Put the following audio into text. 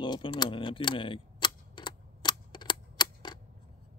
Open on an empty mag.